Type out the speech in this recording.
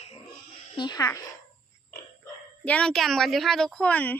นี่ค่ะ เดี๋ยวน้องแก้มก็สิพาทุกคน